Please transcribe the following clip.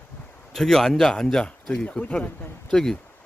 저기 앉아, 앉아. 저기 그 팔, 어디가 앉아요? 저기.